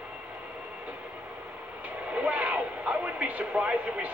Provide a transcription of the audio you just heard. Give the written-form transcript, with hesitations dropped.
Wow, I wouldn't be surprised if we